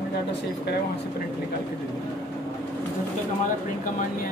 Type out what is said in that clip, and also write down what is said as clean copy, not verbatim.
Data save करा है वहाँ से प्रिंट निकाल के दे देंगे। जब तक हमारा प्रिंट कमांड नहीं।